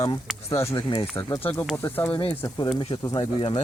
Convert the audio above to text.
W strasznych miejscach. Dlaczego? Bo te całe miejsce, w którym my się tu znajdujemy,